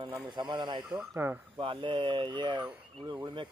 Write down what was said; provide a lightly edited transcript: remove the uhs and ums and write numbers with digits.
ನಮ್ಗೆ ಸಮಾಧಾನ ಆಯಿತು. ಅಲ್ಲೇ ಉಳುಮೆ.